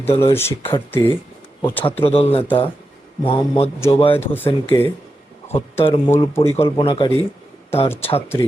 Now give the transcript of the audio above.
বিদ্যালয়ের শিক্ষার্থী ও ছাত্রদল নেতা মোহাম্মদ জোবায়েদ হোসেনকে হত্যার মূল পরিকল্পনাকারী তার ছাত্রী।